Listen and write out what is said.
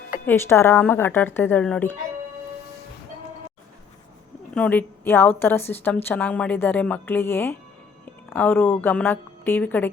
ಎಷ್ಟು ಆರಾಮಾಗಿ ಆಟ ಆಡ್ತಾ ಇದ್ದಾಳೆ ನೋಡಿ. ನೋಡಿ, ಯಾವ ಥರ ಸಿಸ್ಟಮ್ ಚೆನ್ನಾಗಿ ಮಾಡಿದ್ದಾರೆ ಮಕ್ಕಳಿಗೆ. ಅವರು ಗಮನ TV ಕಡೆ.